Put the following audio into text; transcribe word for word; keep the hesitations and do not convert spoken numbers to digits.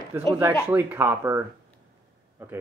This one's actually copper. Okay.